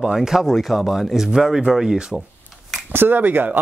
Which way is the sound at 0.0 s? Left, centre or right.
Centre.